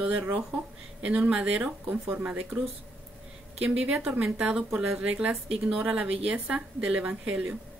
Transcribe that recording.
De rojo en un madero con forma de cruz. Quien vive atormentado por las reglas ignora la belleza del Evangelio.